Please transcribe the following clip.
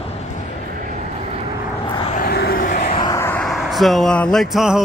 So Lake Tahoe.